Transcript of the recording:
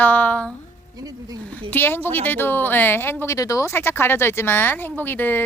얘네들도 이게 뒤에 행복이들도, 예, 행복이들도 살짝 가려져 있지만 행복이들.